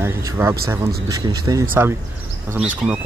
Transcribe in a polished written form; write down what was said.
A gente vai observando os bichos que a gente tem, a gente sabe mais ou menos como é o